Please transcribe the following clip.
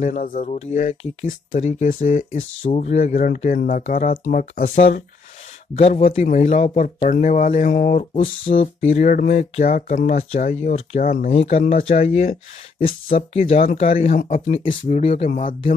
लेना ज़रूरी है कि किस तरीके से इस सूर्य ग्रहण के नकारात्मक असर गर्भवती महिलाओं पर पड़ने वाले हों और उस पीरियड में क्या करना चाहिए और क्या नहीं करना चाहिए। इस सब की जानकारी हम अपनी इस वीडियो के माध्यम।